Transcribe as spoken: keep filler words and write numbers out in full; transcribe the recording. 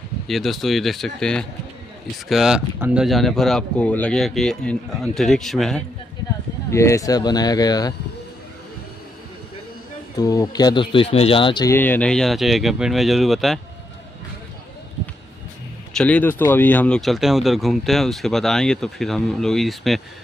ये दोस्तों ये देख सकते हैं, इसका अंदर जाने पर आपको लगेगा कि अंतरिक्ष में है, ये ऐसा बनाया गया है। तो क्या दोस्तों इसमें जाना चाहिए या नहीं जाना चाहिए, कमेंट में ज़रूर बताएं। चलिए दोस्तों अभी हम लोग चलते हैं उधर घूमते हैं, उसके बाद आएंगे तो फिर हम लोग इसमें।